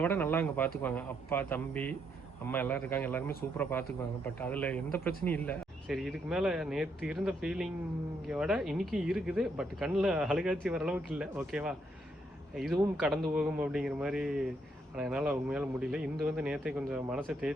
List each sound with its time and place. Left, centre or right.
0.0 s speech: centre